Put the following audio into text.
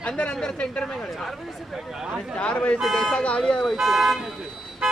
अंदर अंदर सेंटर में खड़े। 4 बजे से जैसा गाड़ी है वैसे।